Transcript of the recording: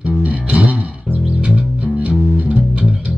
(no speech)